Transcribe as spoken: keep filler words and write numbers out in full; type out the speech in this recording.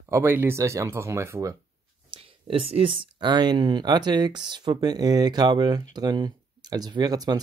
Aber ich lese euch einfach mal vor. Es ist ein A T X-Kabel drin, also vierundzwanzig.